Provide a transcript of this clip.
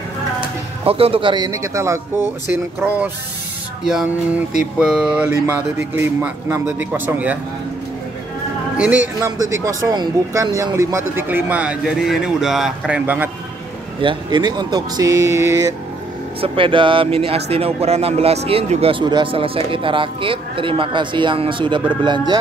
Oke, untuk hari ini kita laku Syncros yang tipe 5.5 6.0 ya. Ini 6.0 bukan yang 5.5. Jadi ini udah keren banget ya. Ini untuk si sepeda mini Astina ukuran 16 in juga sudah selesai kita rakit. Terima kasih yang sudah berbelanja.